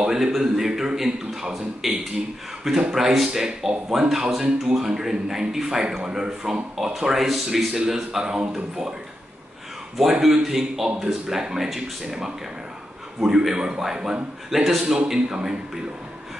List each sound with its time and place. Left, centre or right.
0.0 s a man's voice: centre
9.9 s a man's voice: centre
14.5 s a man's voice: centre
15.0 s a man's voice: centre